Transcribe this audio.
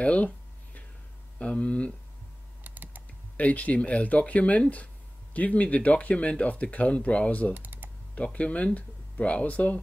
HTML document. Give me the document of the current browser. Document browser.